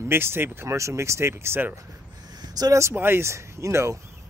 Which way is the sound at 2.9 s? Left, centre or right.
Right.